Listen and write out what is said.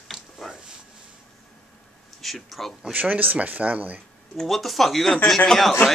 Alright. You should probably. I'm showing this to my family. Well, what the fuck? You're gonna bleep me out, right?